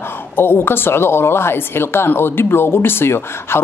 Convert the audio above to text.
Oo uu ka socdo ololaha isxilqaan oo dib loogu dhisayo.